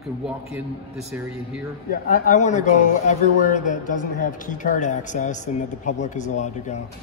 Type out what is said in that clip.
Could walk in this area here? Yeah, I want to go everywhere that doesn't have key card access and that the public is allowed to go.